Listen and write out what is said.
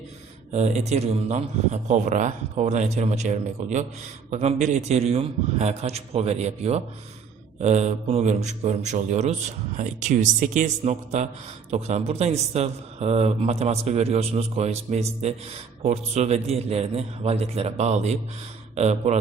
Ethereum'dan Power'a, Power'dan Ethereum'a çevirmek oluyor. Bakın, bir Ethereum kaç Power yapıyor? Bunu görmüş oluyoruz. 208.90. Burada install MetaMask'ı görüyorsunuz. Coinsbase'de Portsu ve diğerlerini walletlere bağlayıp burada.